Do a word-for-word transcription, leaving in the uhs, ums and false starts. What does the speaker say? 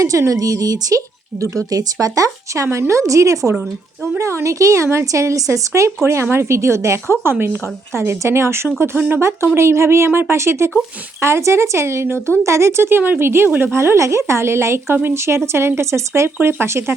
জন্য দিয়ে দিয়েছি দুটো তেজপাতা, সামান্য জিরে ফোড়ন। তোমরা অনেকেই আমার চ্যানেল সাবস্ক্রাইব করে আমার ভিডিও দেখো, কমেন্ট করো, তাদের জানাই অসংখ্য ধন্যবাদ। তোমরা এইভাবেই আমার পাশে থেকো। আর যারা চ্যানেলে নতুন, তাদের যদি আমার ভিডিওগুলো ভালো লাগে তাহলে like, comment, share ও চ্যানেলটা সাবস্ক্রাইব করে পাশে থাকা।